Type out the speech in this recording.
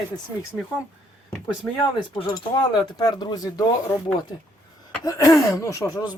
Сміх сміхом. Посміялись, пожартували, а тепер, друзі, до роботи. Ну що ж,